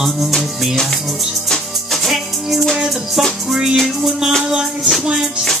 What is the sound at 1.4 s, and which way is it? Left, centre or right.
Music, centre.